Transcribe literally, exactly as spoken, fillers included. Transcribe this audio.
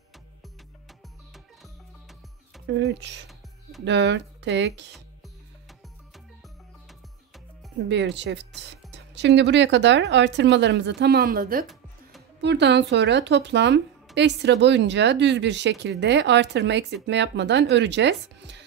üç, dört tek, bir çift. Şimdi buraya kadar artırmalarımızı tamamladık. Buradan sonra toplam beş sıra boyunca düz bir şekilde artırma eksiltme yapmadan öreceğiz.